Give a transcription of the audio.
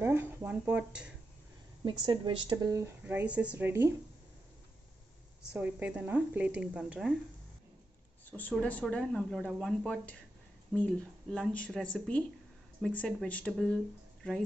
One pot mixed vegetable rice is ready. So இப்போ இதை நான் பிளேட்டிங் பண்ணுறேன். ஸோ சுட சுட நம்மளோட one pot meal lunch recipe mixed vegetable rice.